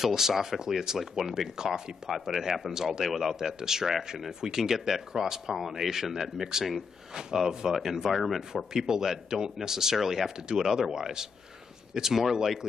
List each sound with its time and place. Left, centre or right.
0.0 s speech: centre
8.8 s speech: centre